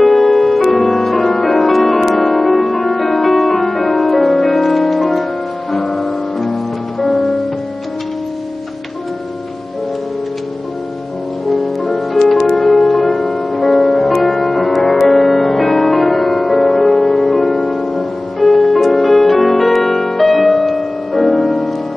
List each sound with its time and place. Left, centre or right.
0.0 s music: centre
11.4 s music: centre